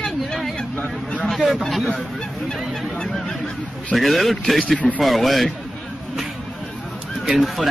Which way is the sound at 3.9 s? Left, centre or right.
Centre.